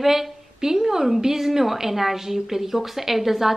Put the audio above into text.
Ve bilmiyorum biz mi o enerjiyi yükledik yoksa evde zaten